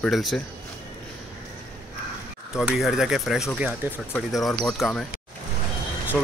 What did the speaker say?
Hospital से। तो अभी घर जाके फ्रेश होके आते फटफट, इधर और बहुत काम है। सो।